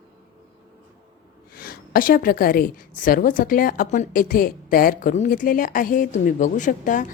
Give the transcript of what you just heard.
अशा प्रकारे सर्व चकल्या आपण येथे तयार करून घेतलेल्या आहे. तुम्ही बघू शकता.